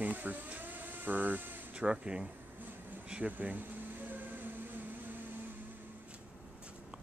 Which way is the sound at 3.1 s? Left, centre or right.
Right.